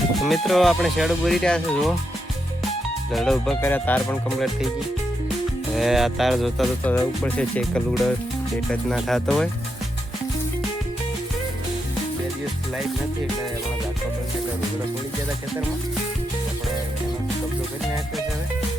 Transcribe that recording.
તો મિત્રો, આપણે શેડો બોરી રહ્યા છે. જુઓ, દરડો ઊભા કર્યા, તાર પણ કમ્પ્લીટ થઈ ગઈ. હવે આ તાર જોતા જોતા જવું પડશે છે કલુડો જે ટચ ના થતો હોય. 2 દિવસ લાઈટ નથી એટલે હમણાં ઝાટકો બંધ, એટલે રોજડા પડી ગયા હતા ખેતરમાં. આપણે એનો કબજો કરી નાખ્યો છે હવે.